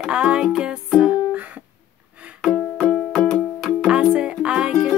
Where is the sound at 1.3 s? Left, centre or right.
Right.